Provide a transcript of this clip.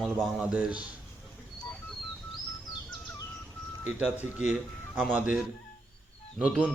বাংলাদেশ। এটা থেকে আমাদের নতুন।